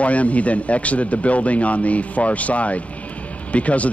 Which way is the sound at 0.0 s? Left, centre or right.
Left.